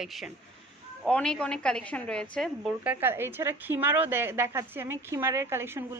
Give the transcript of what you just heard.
Collection, অনেক অনেক collection রয়েছে বোরকার। এছাড়া খিমারও দেখাচ্ছি আমি, খিমারের কালেকশনগুলো।